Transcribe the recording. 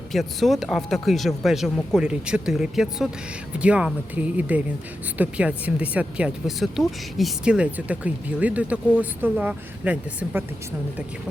500, а в такий же в бежевому кольорі 4500, в діаметрі іде він 105-75 висоту, і стілець отакий білий до такого стола. Гляньте, симпатично вони таких.